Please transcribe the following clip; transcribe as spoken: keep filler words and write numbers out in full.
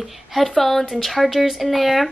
Headphones and chargers in there.